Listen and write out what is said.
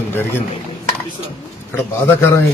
జరిగింది. ఇక్కడ బాధాకరం.